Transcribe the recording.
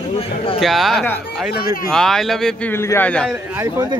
क्या? I love AP. I love AP मिल गया, आजा। आईफोन।